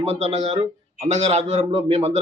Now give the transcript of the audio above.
హనుమంత్ అన్న గారు, అన్నగారి ఆధ్వర్యంలో మేమందరం.